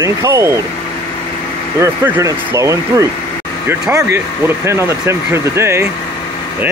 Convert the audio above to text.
Cold. The refrigerant is flowing through. Your target will depend on the temperature of the day, but